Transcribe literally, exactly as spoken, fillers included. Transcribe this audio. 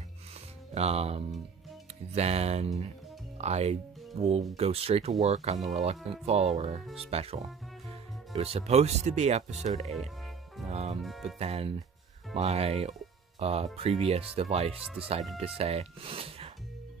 Um, then I will go straight to work on the Reluctant Follower special. It was supposed to be episode eight, um, but then my uh, previous device decided to say,